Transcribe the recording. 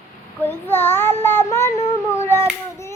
কুলজালা মানু মুরা নদী।